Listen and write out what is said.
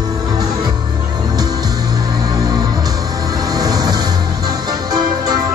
(no speech)